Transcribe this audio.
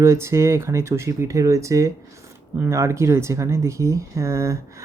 রয়েছে এখানে, চষি পিঠে রয়েছে, আর কি রয়েছে এখানে দেখি।